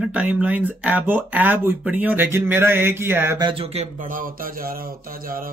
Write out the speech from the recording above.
Timelines ऐबो ऐब हुई पड़ी है, लेकिन मेरा एक ही ऐब है जो कि बड़ा होता जा रहा होता जा रहा।